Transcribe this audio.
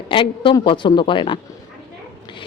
একদম পছন্দ করে না।